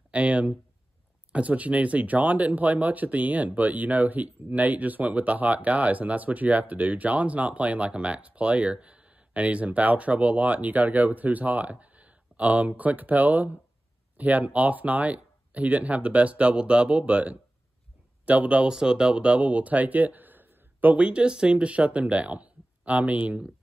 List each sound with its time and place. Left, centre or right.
0.1 s a sound: right
1.3 s speech: right
18.7 s speech: centre